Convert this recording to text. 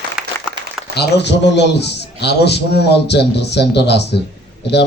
আরো 16 সেন্টার আছে। এটা।